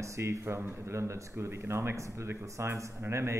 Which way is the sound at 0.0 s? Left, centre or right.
Right.